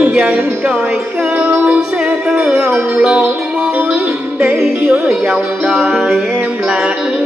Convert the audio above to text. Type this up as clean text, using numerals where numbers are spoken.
Dần trời cao xe tơ hồng lộn môi, để giữa dòng đời em lạc.